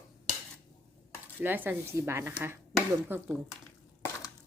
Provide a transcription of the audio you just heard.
134 บาทนะคะ ไม่รวมเครื่องปรุง